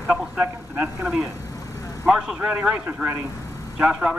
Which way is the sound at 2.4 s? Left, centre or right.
Right.